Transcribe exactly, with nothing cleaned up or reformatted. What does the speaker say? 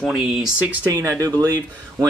twenty sixteen, I do believe, when